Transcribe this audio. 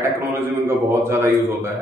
Technology में उनका बहुत ज्यादा यूज होता है।